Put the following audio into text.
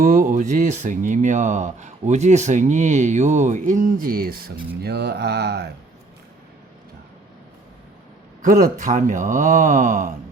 우지성이며 우지성이 유인지성여아. 그렇다면.